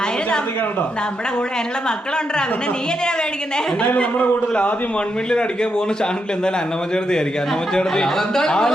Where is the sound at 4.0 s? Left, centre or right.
Left.